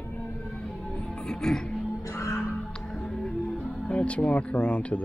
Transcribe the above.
Let's walk around to the